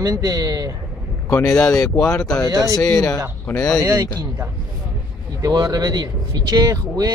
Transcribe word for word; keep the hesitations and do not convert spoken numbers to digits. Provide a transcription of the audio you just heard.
Con edad de cuarta, de tercera, de quinta, con edad, con de, edad quinta. de quinta. Y te voy a repetir, fiché, jugué.